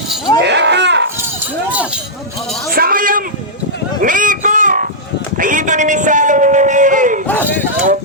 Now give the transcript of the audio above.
ఏక. సమయం మీకు 5 నిమిషాలు ఉన్నది.